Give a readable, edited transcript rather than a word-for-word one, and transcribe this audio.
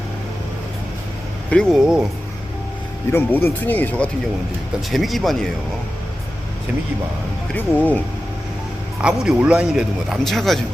그리고 이런 모든 튜닝이 저 같은 경우는 이제 일단 재미 기반이에요. 재미 기반. 그리고 아무리 온라인이라도 뭐 남차 가지고.